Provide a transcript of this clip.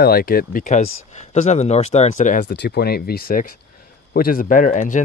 I like it because it doesn't have the Northstar, instead it has the 2.8 V6, which is a better engine.